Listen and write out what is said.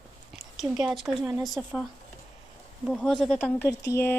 क्योंकि आजकल जो है ना सफ़ा बहुत ज़्यादा तंग करती है।